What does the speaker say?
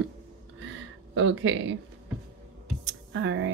Okay. All right.